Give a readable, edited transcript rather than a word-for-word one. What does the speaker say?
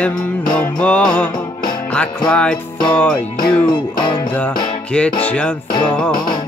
No more. I cried for you on the kitchen floor.